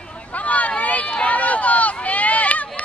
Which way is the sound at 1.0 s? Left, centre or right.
Left.